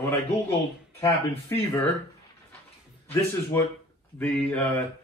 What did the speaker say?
When I Googled cabin fever, this is what the